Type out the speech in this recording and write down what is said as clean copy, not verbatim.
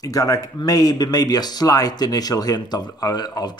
You got like maybe a slight initial hint of